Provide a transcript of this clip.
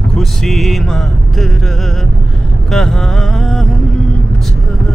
खुसी मात्र कहाँ हुन्छ।